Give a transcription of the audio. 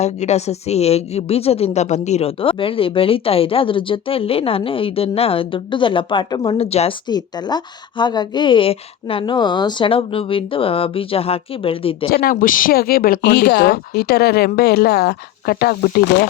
ಗಿಡ ಸಸಿ ಬೀಜದಿಂದ ಬಂದಿರೋದು ಬೆಳೀತಾ ಇದೆ. ಅದ್ರ ಜೊತೆಯಲ್ಲಿ ನಾನು ಇದನ್ನು ದೊಡ್ಡದಲ್ಲ ಪಾಟು, ಮಣ್ಣು ಜಾಸ್ತಿ ಇತ್ತಲ್ಲ, ಹಾಗಾಗಿ ನಾನು ಸೆಣಬು ಹೂವಿಂದು ಬೀಜ ಹಾಕಿ ಬೆಳೆದಿದ್ದೆ. ಚೆನ್ನಾಗಿ ಬುಷಿಯಾಗಿ ಬೆಳ್ಕೊಂಡಿತ್ತು. ಈ ಥರ ರೆಂಬೆ ಎಲ್ಲ ಕಟ್ಟಾಗ್ಬಿಟ್ಟಿದೆ.